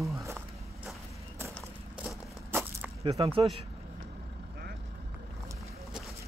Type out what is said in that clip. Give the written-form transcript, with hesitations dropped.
Jest tam coś?